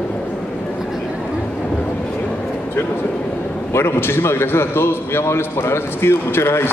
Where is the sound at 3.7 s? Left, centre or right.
Left.